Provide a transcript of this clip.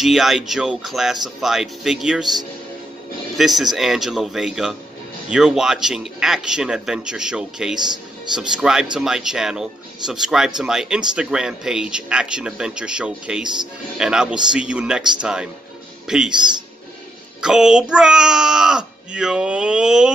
G.I. Joe classified figures. This is Angelo Vega. You're watching Action Adventure Showcase. Subscribe to my channel. Subscribe to my Instagram page, Action Adventure Showcase. And I will see you next time. Peace. Cobra! Yo!